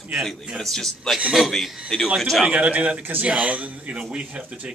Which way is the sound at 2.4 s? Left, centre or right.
Right.